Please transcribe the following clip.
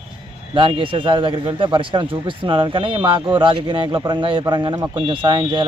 దానికి SI sir దగ్గరికి వెళ్తే పరిష్కారం చూపిస్తున్నారు. కానీ మాకు రాజకీయ నాయకుల పరంగా ఏ పరంగానే మాకు కొంచెం సాయం చేయాలి.